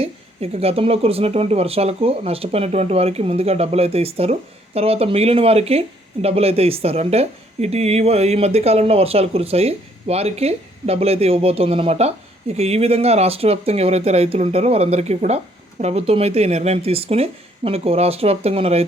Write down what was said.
ఇక గతంలో కురిసినటువంటి వర్షాలకు నష్టపోయినటువంటి వారికి ముందుగా డబ్బులు అయితే ఇస్తారు. తర్వాత మిగిలిన వారికి డబ్బులు అయితే ఇస్తారు. అంటే ఇటు ఈ మధ్య కాలంలో వర్షాలు కురిశాయి, వారికి డబ్బులు అయితే ఇవ్వబోతుందన్నమాట. ఇక ఈ విధంగా రాష్ట్ర వ్యాప్తంగా ఎవరైతే రైతులు ఉంటారో వారందరికీ కూడా ప్రభుత్వం అయితే ఈ నిర్ణయం తీసుకుని మనకు రాష్ట్ర వ్యాప్తంగా ఉన్న రైతులు.